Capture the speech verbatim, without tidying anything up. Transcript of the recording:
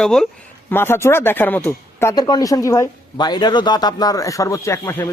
Double মাথা চূড়া দেখার মতো। তাদের কন্ডিশন কি ভাই? বা এটারও দাঁত আপনার সর্বোচ্চ এক মাসের।